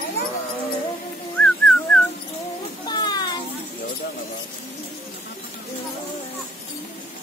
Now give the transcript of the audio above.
Ya udah nggak apa-apa.